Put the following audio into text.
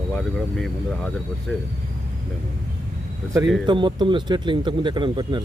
వారిని కూడా మీ ముందర హాజరుపరిచి మేము. సార్, ఇంత మొత్తంలో స్టేట్లో ఇంతకుముందు ఎక్కడైనా పట్టినారు?